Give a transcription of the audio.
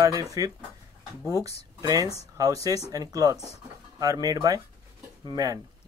Fifth, books, trains, houses and clothes are made by man.